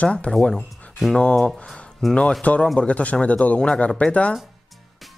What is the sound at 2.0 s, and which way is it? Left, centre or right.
Speech, centre.